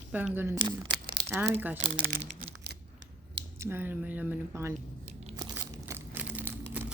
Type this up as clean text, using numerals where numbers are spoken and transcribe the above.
Parang ganun din. Ah, may kasi naman. Ay, naman naman ang pangalan.